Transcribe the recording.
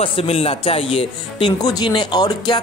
अवश्य मिलना चाहिए। टिंकू जी ने और क्या।